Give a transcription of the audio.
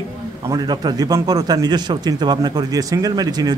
আমাদের ডক্টর দীপঙ্করও তার নিজস্ব চিন্তাভাবনা করে দিয়ে সিঙ্গেল মেডিসিনে।